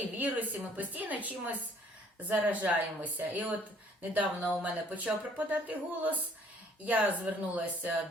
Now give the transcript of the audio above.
Вірусів, ми постійно чимось заражаємося. І от недавно у мене почав пропадати голос. Я звернулася.